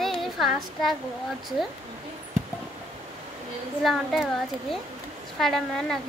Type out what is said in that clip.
ఇది fast track watch. ఇలా ఉంటాయి వాచ్. ఇది స్పైడర్ మ్యాన్ నాకు.